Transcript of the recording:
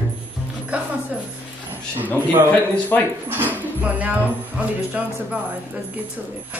I cut myself. Shit, don't get cut in this fight. Well, now only the strong survive. Let's get to it.